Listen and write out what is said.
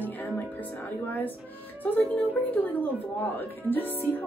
I am, like personality wise. So I was like, you know, we're gonna do like a little vlog and just see how